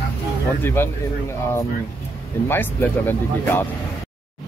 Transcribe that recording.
Und die werden in Maisblätter werden die gegart.